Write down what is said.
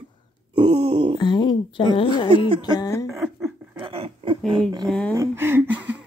Are you done? Are you done? Are you done?